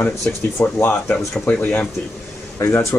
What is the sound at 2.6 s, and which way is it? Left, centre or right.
Speech, left.